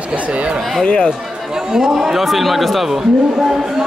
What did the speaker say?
Ska säga det. Maria. Jag filmar Gustavo.